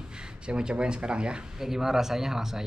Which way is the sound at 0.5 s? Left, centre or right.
Centre.